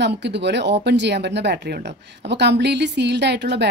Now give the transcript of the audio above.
നമുക്ക് ഇതുപോലെ ഓപ്പൺ ചെയ്യാൻ പറ്റുന്ന ബാറ്ററി ഉണ്ടാവും. അപ്പോൾ കംപ്ലീറ്റ്ലി സീൽഡ് ആയിട്ടുള്ള